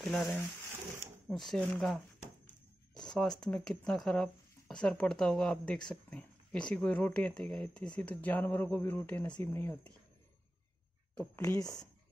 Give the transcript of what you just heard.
खिला रहे हैं, उससे उनका स्वास्थ्य में कितना ख़राब असर पड़ता होगा आप देख सकते हैं। किसी को रोटियां दे गए, किसी तो जानवरों को भी रोटियां नसीब नहीं होती। तो प्लीज़।